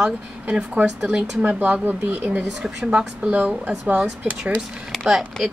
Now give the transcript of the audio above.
And of course the link to my blog will be in the description box below, as well as pictures. But